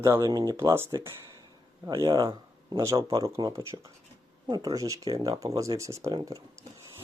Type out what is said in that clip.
Дали мені пластик, а я нажав пару кнопочок. Ну, трошечки, да, повозився з принтером.